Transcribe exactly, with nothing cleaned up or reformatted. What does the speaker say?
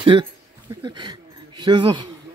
Shizzle.